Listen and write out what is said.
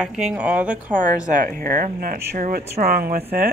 Checking all the cars out here. I'm not sure what's wrong with it.